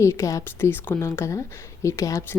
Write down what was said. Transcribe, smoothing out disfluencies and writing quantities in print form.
ఈ క్యాప్స్ తీసుకున్నాం కదా, ఈ క్యాప్స్.